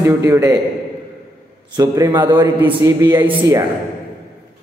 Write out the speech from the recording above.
ഡ്യൂട്ടിയുടെ supreme authority CBIC ആണ്.